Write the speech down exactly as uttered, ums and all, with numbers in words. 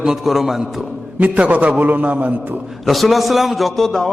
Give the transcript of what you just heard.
করো মানত, মিথ্যা কথা বলো না মানত। রাসূলুল্লাহ সাল্লাম যত দাওয়া।